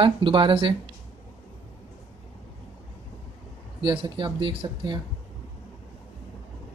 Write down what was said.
दोबारा से, जैसा कि आप देख सकते हैं।